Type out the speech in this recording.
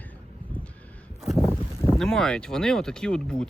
Не мають вони отакі от бути.